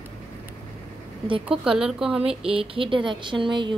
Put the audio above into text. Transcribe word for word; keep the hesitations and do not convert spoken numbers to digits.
देखो कलर को हमें एक ही डायरेक्शन में यूज।